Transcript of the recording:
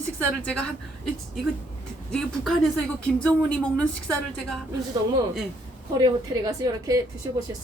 식사를 제가 이거 북한에서 이거 김정은이 먹는 식사를 제가 민주동무 예. 고려 호텔에 가서 이렇게 드셔보셨어요?